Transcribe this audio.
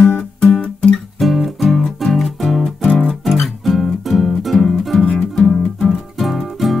(no speech)